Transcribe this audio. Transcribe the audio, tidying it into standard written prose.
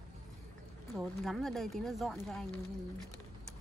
Rồi lắm ra đây tí nó dọn cho anh.